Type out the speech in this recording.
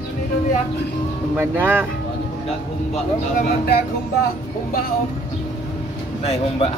Humba na. Humba. Humba, humba, oh. Nay, humba.